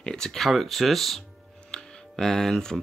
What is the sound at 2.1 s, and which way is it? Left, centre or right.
Speech, centre.